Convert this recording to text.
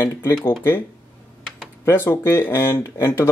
And click OK. Press OK and enter the